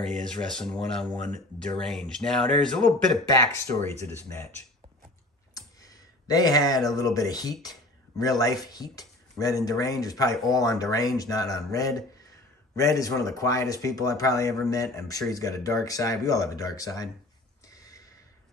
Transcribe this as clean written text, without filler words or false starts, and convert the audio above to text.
He is wrestling one-on-one Deranged. Now, there's a little bit of backstory to this match. They had a little bit of heat, real life heat. Red and Deranged is probably all on Deranged, not on Red. Red is one of the quietest people I probably ever met. I'm sure he's got a dark side. We all have a dark side.